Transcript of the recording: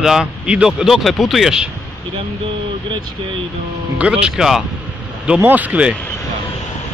Da. I dokle putuješ? Idem do Grčke i do Grčka. Do Moskve? Da.